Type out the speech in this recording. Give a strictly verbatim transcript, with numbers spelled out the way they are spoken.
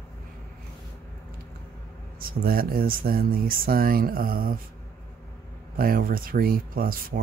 So that is then the sine of pi over three plus four.